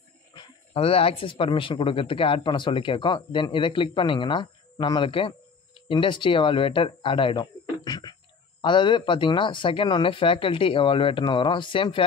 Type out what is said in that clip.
அதாவது access permission கொடுக்கறதுக்கு add பண்ண சொல்லி கேட்கும். தென் இதை கிளிக் பண்ணிங்கன்னா நம்மளுக்கு industry evaluator add ஆகிடும். அதாவது பார்த்திங்கன்னா செகண்ட் ஒன்று ஃபேக்கல்ட்டி எவாலுவேட்டர்னு வரும். சேம்.